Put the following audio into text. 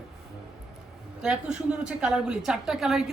তো এত সুন্দর হচ্ছে কালারগুলি, চারটা কালার।